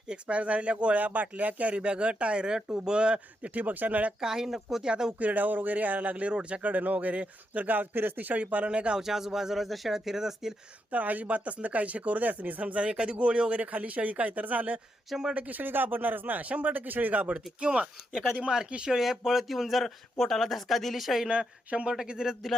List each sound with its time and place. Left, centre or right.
0.1 s speech: right
0.9 s speech: right
1.8 s speech: right
3.5 s speech: right
4.2 s speech: centre
5.2 s speech: right
8.4 s speech: right
8.7 s speech: right
9.0 s speech: centre
10.9 s speech: right
16.5 s speech: right
16.7 s speech: right; by 21.2 s centre
21.2 s speech: right